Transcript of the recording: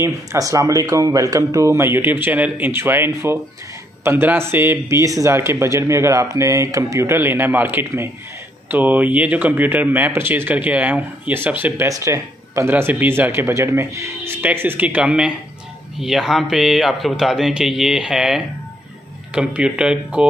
अस्सलाम वालेकुम, welcome to my YouTube channel enjoy info. 15 से 20 हज़ार के बजट में अगर आपने कंप्यूटर लेना है मार्केट में, तो ये जो कंप्यूटर मैं परचेज़ करके आया हूँ ये सबसे बेस्ट है 15 से 20 हज़ार के बजट में। स्पेक्स इसकी कम है। यहाँ पे आपको बता दें कि ये है कंप्यूटर को।